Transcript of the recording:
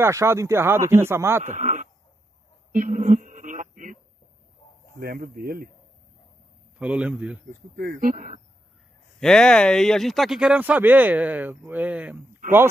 Achado enterrado aqui nessa mata. Lembro dele. Falou, lembro dele. Eu escutei isso. É, e a gente tá aqui querendo saber qual